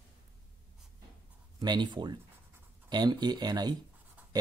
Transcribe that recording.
Manifold, MANIFOLD।